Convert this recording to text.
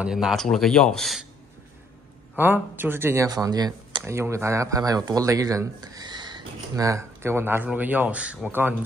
间拿出了个钥匙，啊，就是这间房间。一会儿给大家拍拍有多雷人。那给我拿出了个钥匙，我告诉你。